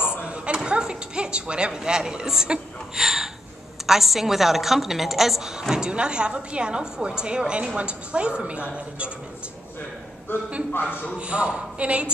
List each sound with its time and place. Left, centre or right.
0.7 s a woman's voice: centre
10.3 s a man's voice: left
11.1 s a woman's voice: right